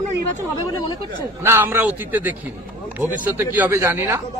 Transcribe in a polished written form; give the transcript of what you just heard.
নির্বাচন হবে বলে মনে করছেন? না, আমরা অতীতে দেখিনি, ভবিষ্যতে কি হবে জানি না।